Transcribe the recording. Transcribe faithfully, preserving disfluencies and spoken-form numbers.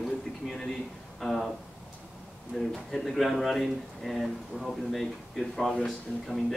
With the community. Uh, they're hitting the ground running, and we're hoping to make good progress in the coming days.